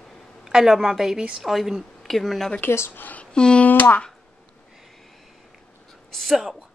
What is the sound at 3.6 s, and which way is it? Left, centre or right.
Speech, left.